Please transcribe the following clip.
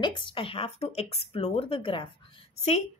Next, I have to explore the graph. See,